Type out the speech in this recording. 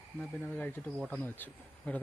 എന്നാൽ പിന്നെ അത് കഴിച്ചിട്ട് പോട്ടെന്ന് വെച്ചു.